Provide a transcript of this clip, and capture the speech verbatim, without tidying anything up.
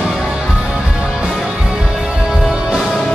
(no speech)